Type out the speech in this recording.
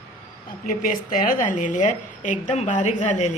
आपली पेस्ट तयार झालेली आहे, एकदम बारीक झालेली.